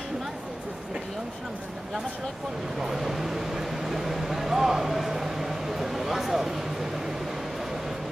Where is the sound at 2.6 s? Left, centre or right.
Centre.